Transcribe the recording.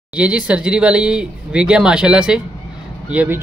ये जी सर्जरी वाली विग है माशाल्लाह से। ये अभी।